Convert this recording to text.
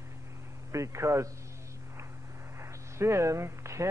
Because sin